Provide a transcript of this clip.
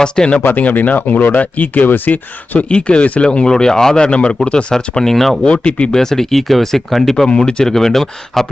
First என்ன பார்த்தீங்க அப்படின்னா உங்களோட eKYC. So இகேஒய்சியில் உங்களுடைய ஆதார் நம்பர் கொடுத்து சர்ச் பண்ணீங்கன்னா OTP based eKYC கண்டிப்பாக முடிச்சிருக்க வேண்டும். அப்படி.